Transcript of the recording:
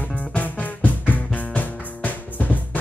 (no speech)